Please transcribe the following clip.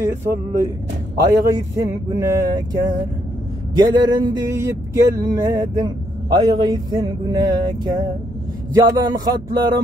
Soldy, aý gyz sen günäkär. Gelerin diýip gelmediň, aý gyz sen günäkär. Ýazan hatlarym.